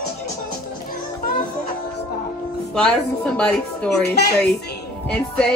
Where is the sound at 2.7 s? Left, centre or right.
Centre.